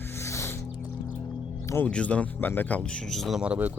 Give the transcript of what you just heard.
O cüzdanım bende kaldı. Şu cüzdanımı arabaya koy.